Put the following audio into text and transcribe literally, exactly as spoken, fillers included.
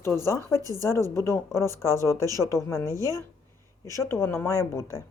То захваті зараз буду розказувати, що то в мене є і що то воно має бути.